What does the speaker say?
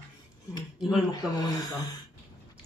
이걸 먹다 먹으니까.